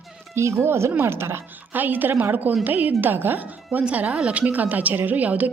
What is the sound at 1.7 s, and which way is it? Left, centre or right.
A woman's voice, right.